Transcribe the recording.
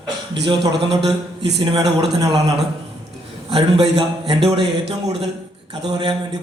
ഡിജോ തുടക്കം തൊട്ട് ഈ സിനിമയുടെ കൂടെ തന്നെയുള്ള ആളാണ്. അരുൺ ബൈഗ എന്റെ കൂടെ ഏറ്റവും കൂടുതൽ കഥ പറയാൻ വേണ്ടി.